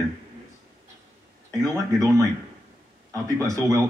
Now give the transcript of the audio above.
And you know what? They don't mind. Our people are so well.